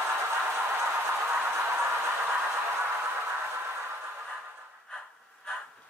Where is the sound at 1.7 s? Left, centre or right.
Right.